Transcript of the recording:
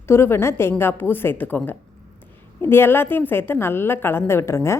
துருவின தேங்காய் பூ சேர்த்துக்கோங்க. இது எல்லாத்தையும் சேர்த்து நல்லா கலந்து விட்டுருங்க.